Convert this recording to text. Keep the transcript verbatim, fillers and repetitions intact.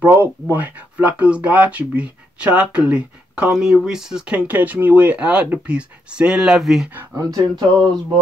Broke boy, Flockas got you be chocolate. Call me Reese's, can't catch me without the piece. C'est la vie, I'm ten toes, boy.